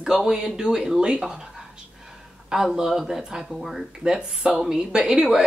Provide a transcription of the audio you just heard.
Go in, do it, and leave. Oh my gosh. I love that type of work. That's so me. But anyway,